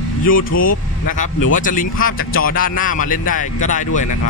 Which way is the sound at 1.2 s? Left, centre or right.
Left.